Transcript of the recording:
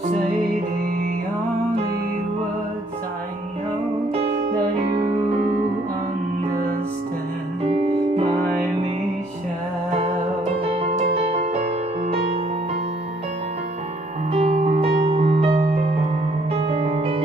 Say the only words I know that you understand, my Michelle.